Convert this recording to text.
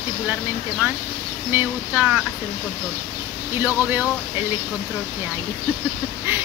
Particularmente mal, me gusta hacer un control y luego veo el descontrol que hay.